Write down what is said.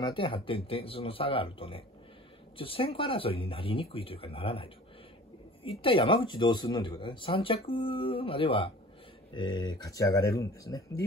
7点、8点点数の差があるとね、ちょっと先行争いになりにくいというかならないと。一体山口どうするのってことだね。3着までは、勝ち上がれるんですね。で、